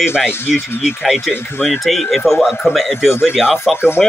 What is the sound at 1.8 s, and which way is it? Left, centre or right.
Speech, centre.